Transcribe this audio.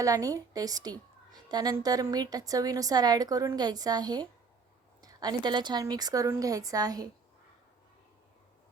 आणि टेस्टी. त्यानंतर मीठ चवीनुसार ॲड करून घ्यायचं आहे आणि त्याला छान मिक्स करून घ्यायचं आहे.